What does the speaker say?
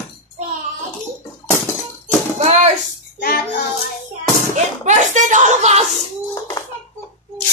Burst! That's all I It bursted all of us!